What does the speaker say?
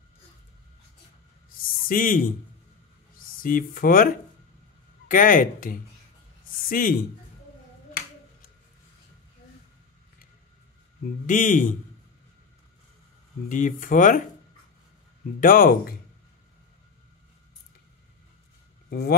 C, C for cat, C. D, D for dog.